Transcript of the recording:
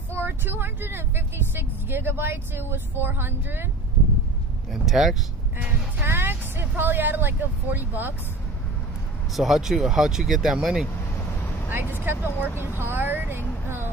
For 256 gigabytes, it was 400. And tax? And tax, it probably added like a 40 bucks. So how'd you get that money? I just kept on working hard and